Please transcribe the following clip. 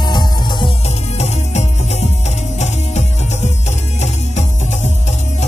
(no speech)